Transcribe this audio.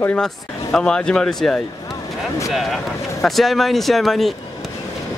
撮ります。あ、もう始まる試合。なんだよ。あ、試合前に試合前に。